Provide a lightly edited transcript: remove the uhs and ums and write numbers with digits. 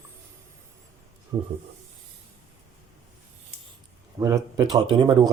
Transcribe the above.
เวลาไปถอดตัวนี้มาดู